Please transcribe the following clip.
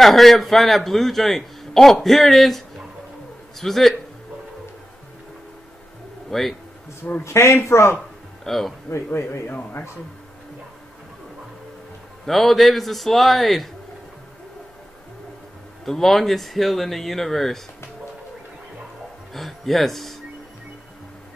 Hurry up, find that blue joint. Oh, here it is. This was it. Wait. This is where we came from. Oh. Wait. Oh, actually. No, Dave, it's a slide. The longest hill in the universe. Yes.